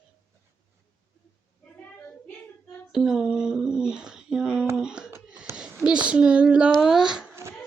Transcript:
No, ya. Bismillah.